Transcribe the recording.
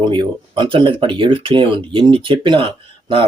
Romeo మంచం మీద పడి ఏడుస్తూనే ఉంది. ఎన్ని చెప్పినా నా